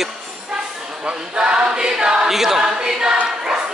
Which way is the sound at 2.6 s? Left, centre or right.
Right.